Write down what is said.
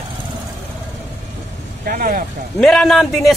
क्या नाम है आपका? मेरा नाम दिनेश।